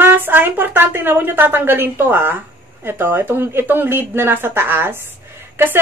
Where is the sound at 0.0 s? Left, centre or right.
Right.